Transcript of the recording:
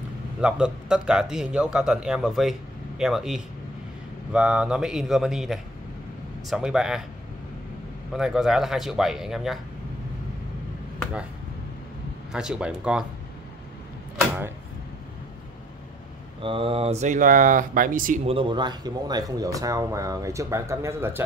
Lọc được tất cả tín hiệu nhiễu cao tần MV, MI và nó made in Germany này, 63A. Con này có giá là 2,7 triệu anh em nhé. Rồi, 2,7 triệu một con. Đấy. Dây loa bãi Mỹ xịn mono. Cái mẫu này không hiểu sao mà ngày trước bán cắt mét rất là chạy.